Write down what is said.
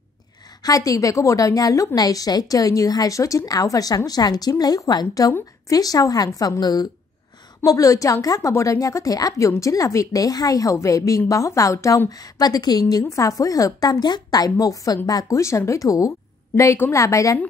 Hai tiền vệ của Bồ Đào Nha lúc này sẽ chơi như hai số 9 ảo và sẵn sàng chiếm lấy khoảng trống phía sau hàng phòng ngự. Một lựa chọn khác mà Bồ Đào Nha có thể áp dụng chính là việc để hai hậu vệ biên bó vào trong và thực hiện những pha phối hợp tam giác tại 1/3 cuối sân đối thủ. Đây cũng là bài đánh.